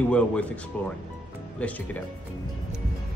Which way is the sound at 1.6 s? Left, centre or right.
Centre.